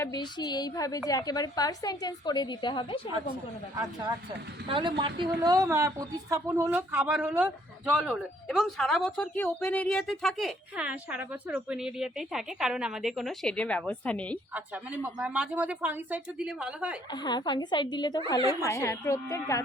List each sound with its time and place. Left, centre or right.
0.0 s a woman's voice: centre
4.7 s a woman's voice: right; by 14.3 s centre
14.5 s speech: centre
17.1 s a woman's voice: centre